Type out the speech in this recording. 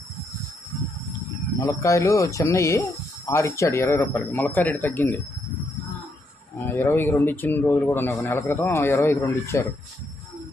ములక్కాయలు చిన్నవి 6 ఇచ్చాడు 20 రూపాయలకి. ములక్కాయ రేటు తగ్గింది. 20కి 2 ఇచ్చిన రోజులు కూడా ఉన్నాయి. ఒక నెల క్రితం 20కి 2 ఇచ్చారు.